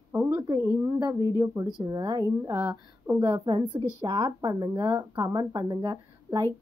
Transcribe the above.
உங்களுக்கு இந்த வீடியோ பிடிச்சிருந்ததுன்னா உங்கள் ஃப்ரெண்ட்ஸுக்கு ஷேர் பண்ணுங்கள், கமெண்ட் பண்ணுங்கள், லைக்.